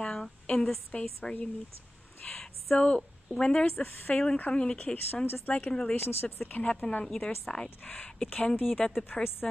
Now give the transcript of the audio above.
Now, in the space where you meet. So when there's a fail in communication, just like in relationships, it can happen on either side. It can be that the person